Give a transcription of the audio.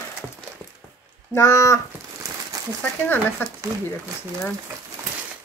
No, mi sa che non è fattibile così, eh.